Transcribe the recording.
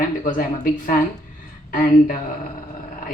Because I am a big fan and.